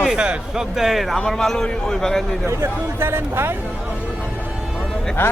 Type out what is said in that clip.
সব দেখেন, আমার মাল ওই বাগান নিয়ে যাবো। এটা কোন চ্যানেল ভাই?